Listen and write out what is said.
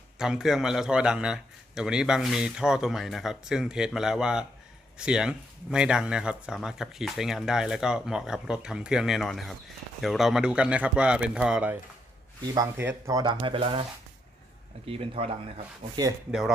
ทำเครื่องมาแล้วท่อดังนะแต่วันนี้บังมีท่อตัวใหม่นะครับ ซึ่ง test มาแล้วว่าเสียงไม่ดังนะครับ สามารถขับขี่ใช้งานได้ แล้วก็เหมาะกับรถทำเครื่องแน่นอนนะครับ เดี๋ยวเรามาดูกันนะครับว่าเป็นท่ออะไร ที่บัง test ท่อดังให้ไปแล้วนะ เมื่อกี้เป็นท่อดังนะครับ โอเค เดี๋ยวเรา